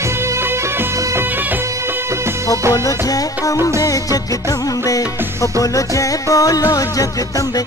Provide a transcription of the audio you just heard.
ओ बोलो जय अम्बे जगदम्बे, ओ बोलो जय बोलो जगदम्बे।